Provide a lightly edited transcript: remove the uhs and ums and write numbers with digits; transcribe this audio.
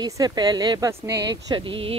इससे पहले बस नेक शरीफ।